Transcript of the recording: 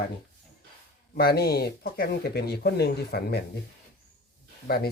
มานี่พ่อแก่นก็เป็นอีกคนหนึ่งที่ฝันแม่นดิ บาดนี้